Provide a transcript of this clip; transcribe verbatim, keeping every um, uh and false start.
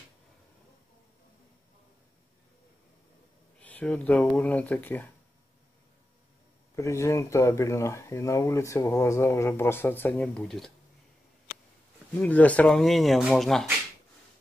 Все довольно-таки презентабельно. И на улице в глаза уже бросаться не будет. Ну, для сравнения можно.